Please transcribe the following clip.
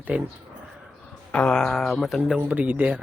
Natin. Matandang breeder.